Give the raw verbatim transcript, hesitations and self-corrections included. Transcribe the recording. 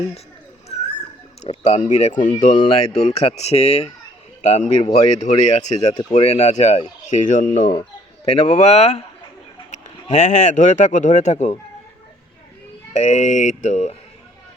তানবীর এখন দোলনায় দোল খাচ্ছে। তানবীর ভয়ে ধরে আছে যাতে পড়ে না যায় সেই জন্য, তাই না বাবা? হ্যাঁ হ্যাঁ, ধরে থাকো, ধরে থাকো। এই তো।